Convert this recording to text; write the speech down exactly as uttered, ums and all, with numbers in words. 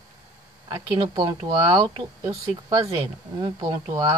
Aqui no ponto alto, eu sigo fazendo um ponto alto.